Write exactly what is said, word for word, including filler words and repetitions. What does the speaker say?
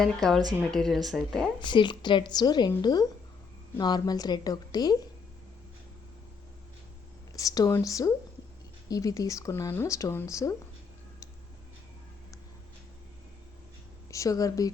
దానికి కావాల్సిన మెటీరియల్స్ అయితే సిల్క్ థ్రెడ్స్ రెండు, నార్మల్ థ్రెడ్ ఒకటి, స్టోన్స్ ఇవి తీసుకున్నాను, stones, sugar beads.